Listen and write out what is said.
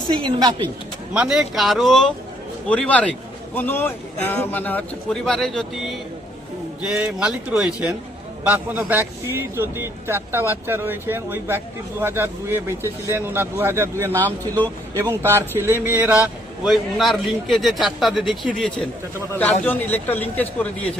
In mapping মানে কারো পরিবারে কোনো মানে হচ্ছে পরিবারে যদি যে মালিক রয়েছেন বা কোনো ব্যক্তি যদি চারটা বাচ্চা রয়েছেন, ওই ব্যক্তি 2002-এ বেঁচে ছিলেন, ওনার 2002-এ নাম ছিল এবং তার ছেলে মেয়েরা ওই উনার লিঙ্কেজে চারটা দেখিয়ে দিয়েছেন, চারজন ইলেকট্রা লিঙ্কেজ করে দিয়েছেন।